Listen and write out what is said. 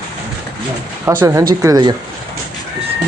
আসেন, হ্যান্ডশেক করে দেখি।